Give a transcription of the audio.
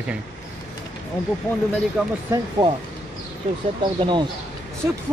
On peut prendre le médicament 5 fois sur cette ordonnance. 7.